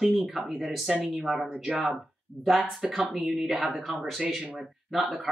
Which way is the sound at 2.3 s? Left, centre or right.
Right.